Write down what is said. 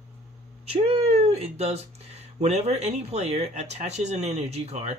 Choo! It does. Whenever any player attaches an energy card,